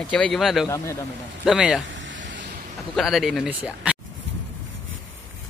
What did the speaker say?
Cewek gimana dong? Damai, damai, damai. Damai ya? Aku kan ada di Indonesia.